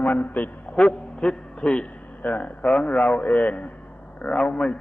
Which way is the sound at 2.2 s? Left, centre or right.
Left.